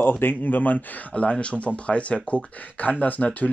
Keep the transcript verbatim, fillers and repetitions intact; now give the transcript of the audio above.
Auch denken, wenn man alleine schon vom Preis her guckt, kann das natürlich